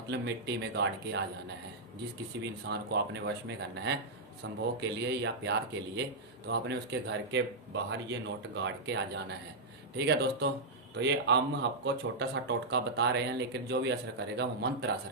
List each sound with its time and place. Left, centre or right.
0.1 s speech: right
2.3 s speech: right
8.6 s speech: right